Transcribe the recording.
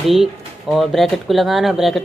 D और bracket को लगाना है, ब्रैकेट।